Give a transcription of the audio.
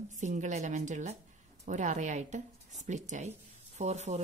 Single element ഉള്ള ഒരു അറയായിട്ട് സ്പ്ലിറ്റായി. 4 4.